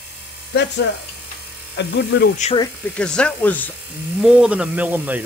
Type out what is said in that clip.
That's a good little trick, because that was more than a millimetre.